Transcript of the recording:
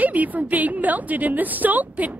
Me from being melted in the salt pit.